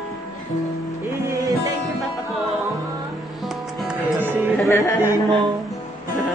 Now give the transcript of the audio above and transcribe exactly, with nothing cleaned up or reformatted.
Eh, thank you, Papa ko. Kasi birthday mo.